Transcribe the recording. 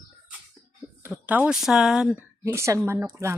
2,000. Yung isang manok lang.